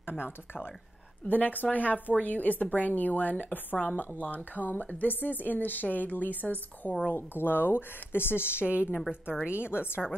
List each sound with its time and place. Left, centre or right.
1.2 s speech: left
7.1 s speech: left
8.6 s a woman's voice: right
9.6 s speech: left